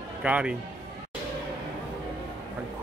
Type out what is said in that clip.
Got him.